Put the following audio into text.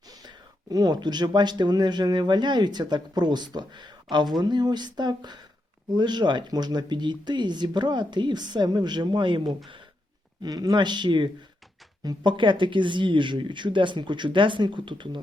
О, тут же, бачите, вони вже не валяються так просто, а вони ось так лежать. Можна підійти, зібрати, і все, ми вже маємо наші пакетики з їжею. Чудесненько, чудесненько тут у нас.